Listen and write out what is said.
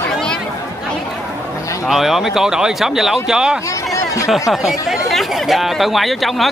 Trời ơi, mấy cô đội sớm về lâu cho. Dạ, từ ngoài vô trong hả?